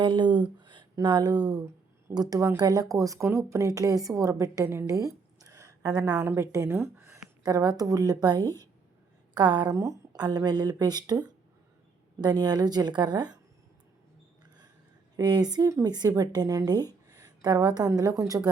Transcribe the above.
4 గుత్తి వంకాయలా కోసుకొని ఉప్పు నీటిలో వేసి ఊరబెట్టానండి. అది నానబెట్టాను. తర్వాత ఉల్లిపాయ, కారము, అల్లం వెల్లుల్లి పేస్టు, ధనియాలు, జీలకర్ర వేసి మిక్సీ పెట్టానండి. తర్వాత అందులో కొంచెం.